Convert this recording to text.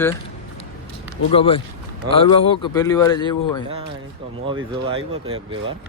ઉગાભાઈ, આવ્યા હો કે પહેલી વાર જ આવ્યો હોય? ના, એમ તો મૂવી જોવા આવ્યો તો એક બે વાર.